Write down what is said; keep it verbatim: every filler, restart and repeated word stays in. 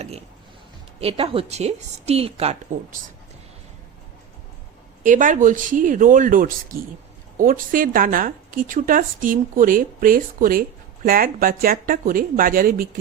লাগে। এটা হচ্ছে স্টিল কাট ওটস। এবার বলছি রোল্ড ওটস কি। ওটসের দানা কিছুটা স্টিম করে, প্রেস করে, ফ্ল্যাট বা চ্যাপটা করে বাজারে বিক্রি।